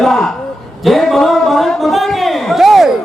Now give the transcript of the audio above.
ಜೈ ಬೋಲೋ ಭಾರತ್ ಮಾತಾ ಕಿ. ಜೈ.